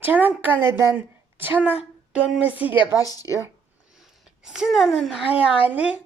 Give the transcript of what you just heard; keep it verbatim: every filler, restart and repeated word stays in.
Çanakkale'den Çan'a dönmesiyle başlıyor. Sinan'ın hayali.